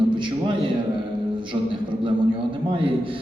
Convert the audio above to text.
Почуває, жодних проблем у нього немає.